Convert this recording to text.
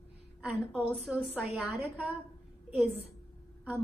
And also sciatica is a